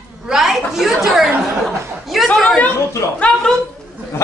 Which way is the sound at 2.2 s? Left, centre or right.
Centre.